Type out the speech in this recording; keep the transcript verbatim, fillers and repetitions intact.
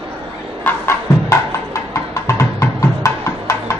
(no speech)